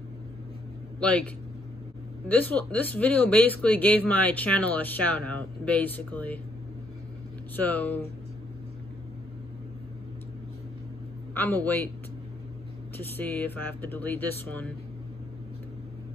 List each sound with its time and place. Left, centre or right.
0.9 s speech: centre
7.5 s speech: centre
11.3 s speech: centre
12.9 s speech: centre